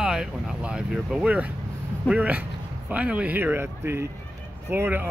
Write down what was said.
Live, well, not live here, but we're finally here at the Florida.